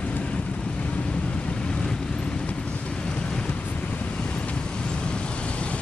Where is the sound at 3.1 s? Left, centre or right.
Centre.